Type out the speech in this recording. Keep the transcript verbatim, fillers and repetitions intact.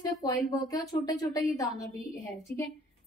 इसमें foil work है और छोटा छोटा ये दाना भी है, ठीक है।